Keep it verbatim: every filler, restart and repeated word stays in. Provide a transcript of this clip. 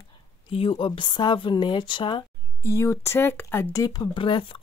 You observe nature. You take a deep breath.